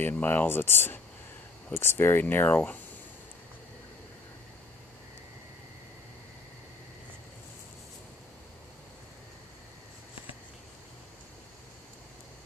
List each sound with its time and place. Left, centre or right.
0.0 s speech: left